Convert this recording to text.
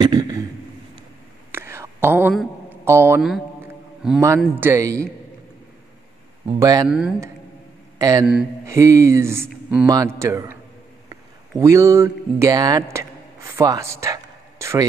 On Monday, Ben and his mother will get fast train.